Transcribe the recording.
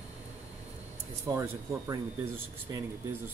As far as incorporating the business, expanding the business.